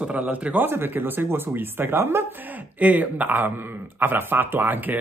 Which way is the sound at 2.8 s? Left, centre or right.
Right.